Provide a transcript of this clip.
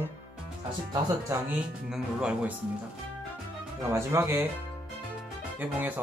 45장이 있는 걸로 알고 있습니다. 제가 마지막에 개봉해서.